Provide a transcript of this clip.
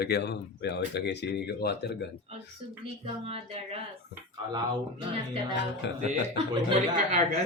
Kaya ma'am, kaya kita kay sini water gun. Agsubli ka nga daras. Kalaw na. Ingat ka daw. Hindi. Bumalik ka agad.